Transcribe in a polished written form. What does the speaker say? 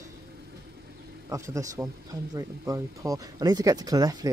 After this one, Pembrey and Burry Port. I need to get to Llanelli.